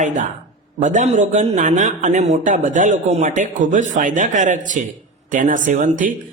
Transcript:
ફાયદા. બદામ રોગન નાના અને મોટા બધા લોકો માટે ખૂબ જ ફાયદાકારક છે. તેના સેવનથી